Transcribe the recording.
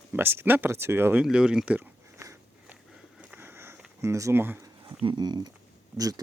Бескід не працює, але він для орієнтиру. Внизу житло.